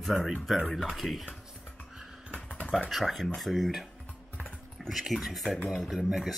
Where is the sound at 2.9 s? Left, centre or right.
Centre.